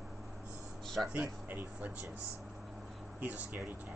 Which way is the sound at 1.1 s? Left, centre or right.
Right.